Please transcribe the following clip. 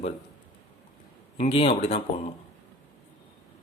இங்கேயும் அப்படி தான் போடணும்.